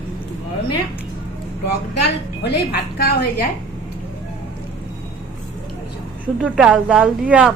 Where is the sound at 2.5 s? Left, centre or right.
Left.